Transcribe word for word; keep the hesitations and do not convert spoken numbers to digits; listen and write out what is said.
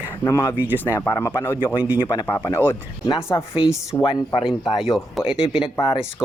ng mga videos na yan para mapanood nyo kung hindi nyo pa napapanood. Nasa phase one pa rin tayo. Ito yung pinagpares ko.